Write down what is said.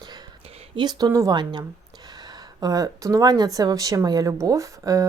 І з тонуванням. Тонування — це взагалі моя любов.